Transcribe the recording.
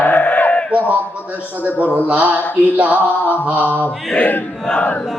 মহব্বতের সাথে পড়ো লা ইলাহা।